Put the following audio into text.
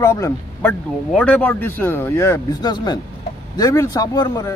Problem, but what about this hey businessman? They will suffer मरे.